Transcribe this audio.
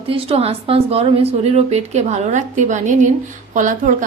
যথেষ্ট হাঁসফাঁস গরমে শরীর ও পেটকে ভালো রাখতে বানিয়ে নিন কলা থোড়কা।